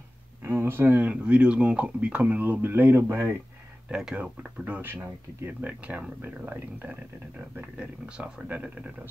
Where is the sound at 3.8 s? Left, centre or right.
Centre.